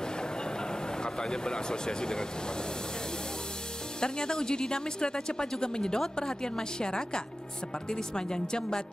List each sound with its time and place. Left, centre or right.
1.0 s speech: centre
4.0 s speech: centre